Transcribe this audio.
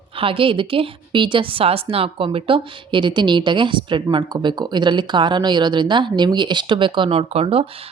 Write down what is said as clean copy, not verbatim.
ಹಾಗೆ ಇದಕ್ಕೆ ಪಿಜ್ಜಾ ಸಾಸನ್ನ ಹಾಕ್ಕೊಂಬಿಟ್ಟು ಈ ರೀತಿ ನೀಟಾಗಿ ಸ್ಪ್ರೆಡ್ ಮಾಡ್ಕೋಬೇಕು. ಇದರಲ್ಲಿ ಖಾರನೂ ಇರೋದ್ರಿಂದ ನಿಮಗೆ ಎಷ್ಟು ಬೇಕೋ ನೋಡಿಕೊಂಡು.